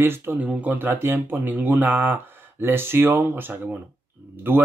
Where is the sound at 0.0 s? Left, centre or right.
Right.